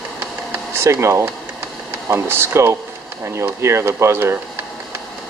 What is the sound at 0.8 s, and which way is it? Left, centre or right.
Speech, right.